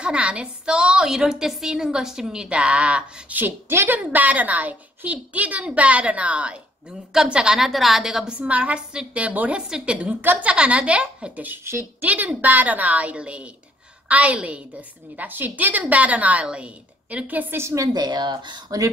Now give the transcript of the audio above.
하나 안 했어. 이럴 때 쓰이는 것입니다. She didn't bat an eye. He didn't bat an eye. 눈 깜짝 안 하더라. 내가 무슨 말 했을 때, 뭘 했을 때 눈 깜짝 안 하대? 할 때 she didn't bat an eyelid. Eyelid 씁니다. She didn't bat an eyelid. 이렇게 쓰시면 돼요. 오늘.